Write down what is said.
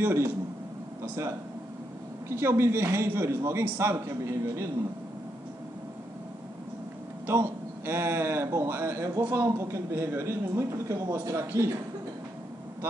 Behaviorismo, tá certo? O que que é o behaviorismo? Alguém sabe o que é o behaviorismo? Não? Então, bom, eu vou falar um pouquinho do behaviorismo e muito do que eu vou mostrar aqui tá